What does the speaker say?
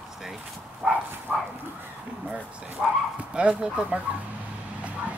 Stay. Good Mark, stay. Mark.